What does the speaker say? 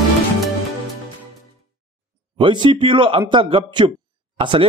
వైసీపీలో అంతా గప్చుప్. అసలే.